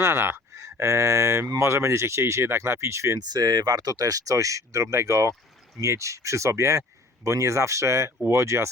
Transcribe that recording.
Banana. Może będziecie chcieli się jednak napić, więc warto też coś drobnego mieć przy sobie, bo nie zawsze łodzie.